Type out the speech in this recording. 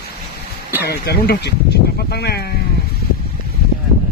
Cas lub nroog tsis tau paj teeb na.